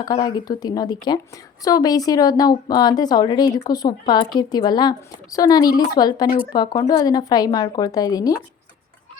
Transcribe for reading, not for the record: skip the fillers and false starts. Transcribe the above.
ಸಖತ್ತಾಗಿತ್ತು ತಿನ್ನೋದಕ್ಕೆ. ಸೊ ಬೇಯಿಸಿರೋದನ್ನ ಉಪ್ಪು ಅಂದರೆ ಆಲ್ರೆಡಿ ಇದಕ್ಕೂ ಉಪ್ಪು ಹಾಕಿರ್ತೀವಲ್ಲ, ಸೊ ನಾನು ಇಲ್ಲಿ ಸ್ವಲ್ಪನೇ ಉಪ್ಪು ಹಾಕ್ಕೊಂಡು ಅದನ್ನು ಫ್ರೈ ಮಾಡ್ಕೊಳ್ತಾ ಇದ್ದೀನಿ.